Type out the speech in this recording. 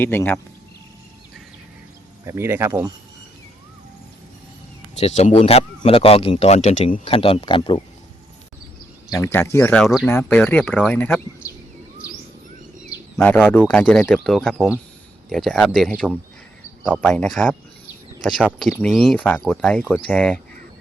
นิดนึงครับ แบบนี้เลยครับผม เสร็จสมบูรณ์ครับมะละกอกิ่งตอนจนถึงขั้นตอนการปลูก หลังจากที่เรารดน้ำไปเรียบร้อยนะครับ มารอดูการเจริญเติบโตครับผม เดี๋ยวจะอัปเดตให้ชมต่อไปนะครับ ถ้าชอบคลิปนี้ฝากกดไลค์กดแชร์